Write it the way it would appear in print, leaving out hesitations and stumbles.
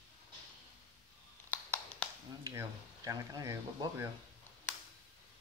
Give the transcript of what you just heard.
Ghê không? Trắng trắng ghê, bóp bóp ghê không?